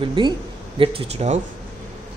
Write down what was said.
Will be get switched off.